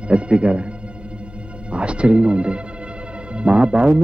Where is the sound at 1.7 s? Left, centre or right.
Right.